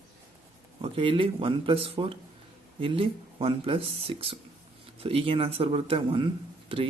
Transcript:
Okay, ಇಲ್ಲಿ 1 plus 4, ಇಲ್ಲಿ 1 plus 6. So ಈಗೇನು ಆನ್ಸರ್ ಬರುತ್ತೆ? 1 3.